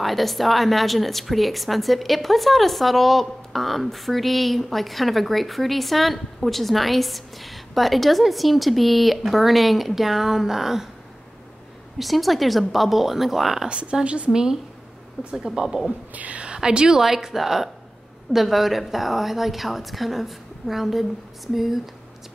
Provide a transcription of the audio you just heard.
Buy this though. I imagine it's pretty expensive. It puts out a subtle fruity, like kind of a grapefruity scent, which is nice, but it doesn't seem to be burning down the, it seems like there's a bubble in the glass. Is that just me? Looks like a bubble. I do like the votive though. I like how it's kind of rounded, smooth.